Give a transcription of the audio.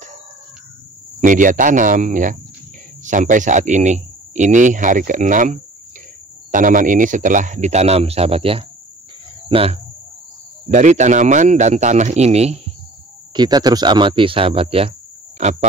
media tanam ya sampai saat ini. Ini hari ke-6 tanaman ini setelah ditanam sahabat ya. Nah, dari tanaman dan tanah ini kita terus amati sahabat ya, apa